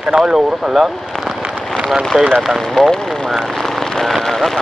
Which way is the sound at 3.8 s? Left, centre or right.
Centre.